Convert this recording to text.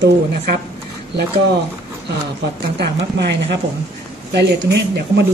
ตูนะครับ แล้วก็ พอร์ตต่างๆ มากมายนะครับผมรายละเอียดตรงนี้เดี๋ยวก็มาดู